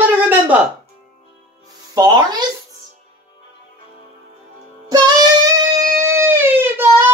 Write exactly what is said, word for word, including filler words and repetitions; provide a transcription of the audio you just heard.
Gonna remember forests? Baby!